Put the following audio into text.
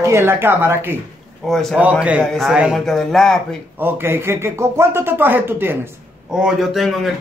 Aquí en la cámara, aquí. Oh, esa es la marca del lápiz. Ok, ¿cuántos tatuajes tú tienes? Oh, yo tengo en el